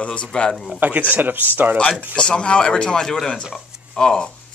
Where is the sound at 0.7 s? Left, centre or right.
Right.